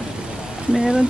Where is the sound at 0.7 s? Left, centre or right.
Centre.